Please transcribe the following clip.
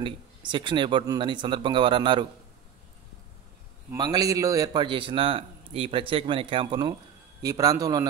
శిక్షణ ఇవ్వబడుతుందని సందర్భంగా వారు అన్నారు. మంగళగిరిలో ఏర్పాటు చేసిన ఈ ప్రత్యేకమైన క్యాంపును ఈ ప్రాంతంలో ఉన్న